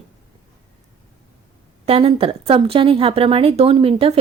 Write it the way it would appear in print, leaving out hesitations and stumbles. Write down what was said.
त्यानंतर चमच्याने ह्याप्रमाणे 2 मिनिटं.